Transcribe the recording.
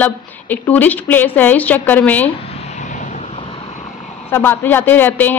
एक tourist place है, इस चक्कर में सब आते जाते रहते हैं।